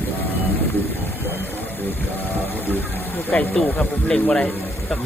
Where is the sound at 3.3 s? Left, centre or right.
Centre.